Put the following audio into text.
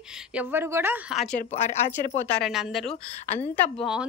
ఎవ్వరు కూడా ఆశ్చర్యపోతారండి అందరూ, అంత బాగుంది.